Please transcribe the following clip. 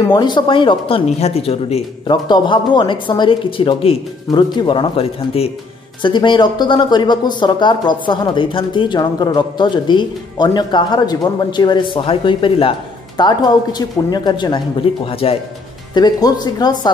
ମଣିଷ ପାଇଁ ରକ୍ତ ନିହାତି ଜରୁରୀ। ରକ୍ତ ଅଭାବରୁ ଅନେକ ସମୟରେ କିଛି ରୋଗୀ ମୃତ୍ୟୁବରଣ କରିଥାନ୍ତି। ସେଥିପାଇଁ ରକ୍ତଦାନ କରିବାକୁ ସରକାର ପ୍ରୋତ୍ସାହନ ଦେଇଥାନ୍ତି। ଜଣଙ୍କର ରକ୍ତ ଯଦି ଅନ୍ୟ କାହାର ଜୀବନ ବଞ୍ଚାଇବାରେ ସହାୟକ ହୋଇପାରିଲା, ତାଠୁ ଆଉ କିଛି ପୁଣ୍ୟ କାର୍ଯ୍ୟ ନାହିଁ ବୋଲି କୁହାଯାଏ। ତେବେ ଖୁବ୍ ଶୀଘ୍ର।